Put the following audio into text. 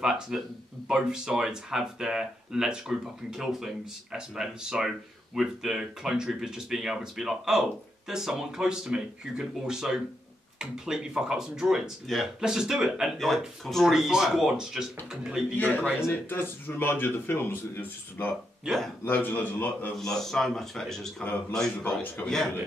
Fact that both sides have their let's group up and kill things aspect. So with the clone troopers just being able to be like, oh, there's someone close to me who can also completely fuck up some droids. Yeah. Let's just do it. And like three squads just completely go crazy. And it does remind you of the films. It's just like loads and loads of like so much of it is just kind of laser bolts coming through.